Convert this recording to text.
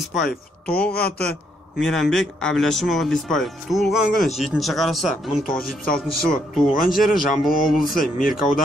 Беспаев, толық аты Мейрамбек Әбіләшімұлы Беспаев. Туылған күні 7 қараша 1976 жылы. Туылған жері Жамбыл облысы, Меркі ауданы.